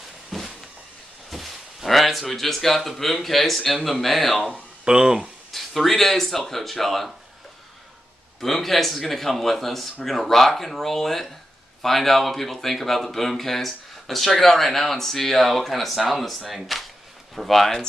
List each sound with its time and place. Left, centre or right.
0.3 s a sound: centre
1.3 s speech: centre
4.5 s speech: centre
5.5 s speech: centre
8.4 s speech: centre